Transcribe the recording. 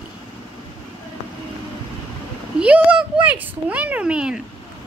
You look like Slenderman.